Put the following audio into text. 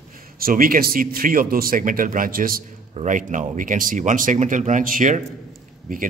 So we can see three of those segmental branches right now. We can see one segmental branch here. We can